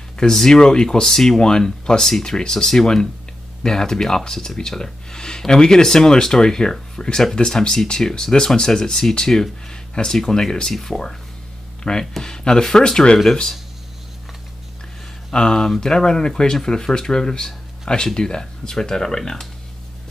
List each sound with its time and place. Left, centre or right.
0.2 s speech: centre
15.3 s speech: centre